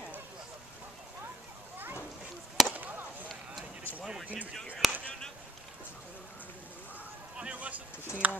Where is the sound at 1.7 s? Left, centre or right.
Right.